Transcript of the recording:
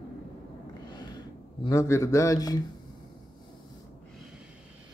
Na verdade,